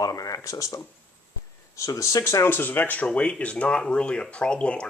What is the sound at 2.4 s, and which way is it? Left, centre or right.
Speech, left.